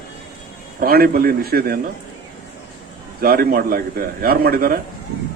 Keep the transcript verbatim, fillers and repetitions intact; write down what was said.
ಪ್ರಾಣಿ ಬಲಿ ನಿಷೇಧವನ್ನು ಜಾರಿ ಮಾಡಲಾಗಿದೆ. ಯಾರು ಮಾಡಿದ್ದಾರೆ?